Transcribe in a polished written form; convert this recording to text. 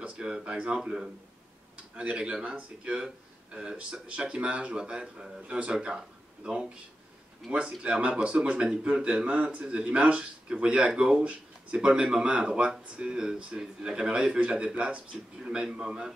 Parce que, par exemple, un des règlements, c'est que chaque image doit être d'un seul cadre. Donc, moi, c'est clairement pas ça. Moi, je manipule tellement. Tu sais, l'image que vous voyez à gauche, c'est pas le même moment à droite. Tu sais, la caméra, il faut que je la déplace, puis c'est plus le même moment.